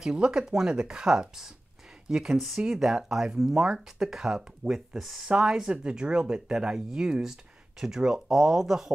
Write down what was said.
If you look at one of the cups, you can see that I've marked the cup with the size of the drill bit that I used to drill all the